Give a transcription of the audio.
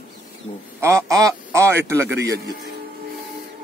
آ اٹ لگ رہی ہے جی ایتھے۔